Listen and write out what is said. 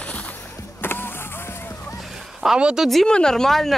А вот у Димы нормально.